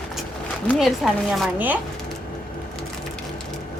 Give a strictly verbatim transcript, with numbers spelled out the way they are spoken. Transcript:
Ini harus anunya mange.